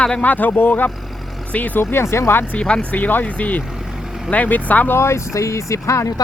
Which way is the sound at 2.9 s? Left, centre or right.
Left.